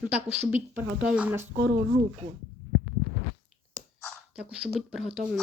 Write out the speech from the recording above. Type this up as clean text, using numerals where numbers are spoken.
Ну, так уж и быть, приготовим на скору руку. Так уж и быть, приготовим.